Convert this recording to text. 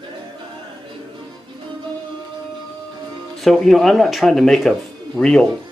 So, you know, I'm not trying to make a real